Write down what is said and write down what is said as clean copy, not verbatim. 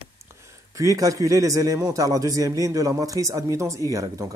Puis calculer les éléments à la deuxième ligne de la matrice admittance Y. Donc.